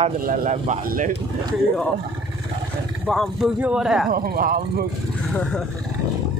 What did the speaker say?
Lala balik. Iyo. Bambung yo ora. Mabuk.